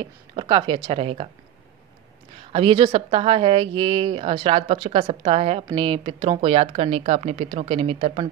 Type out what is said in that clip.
और काफ़ी अच्छा रहेगा। अब ये जो सप्ताह है ये श्राद्ध पक्ष का सप्ताह है, अपने पितरों को याद करने का, अपने पितरों के निमित्त तर्पण।